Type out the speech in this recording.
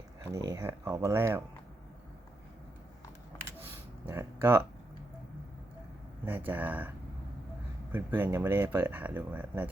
อันนี้ฮะออกมาแล้ว นะฮะก็ น่าจะ เพื่อนๆยังไม่ได้เปิดหาดูนะน่า